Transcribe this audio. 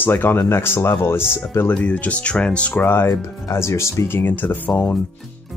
Like on the next level, its ability to just transcribe as you're speaking into the phone.